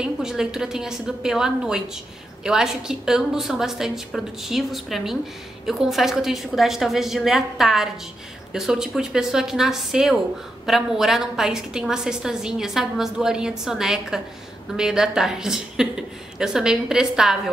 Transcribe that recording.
Tempo de leitura tenha sido pela noite. Eu acho que ambos são bastante produtivos pra mim. Eu confesso que eu tenho dificuldade talvez de ler à tarde. Eu sou o tipo de pessoa que nasceu pra morar num país que tem uma cestazinha, sabe? Umas 2 horinhas de soneca no meio da tarde. Eu sou meio imprestável.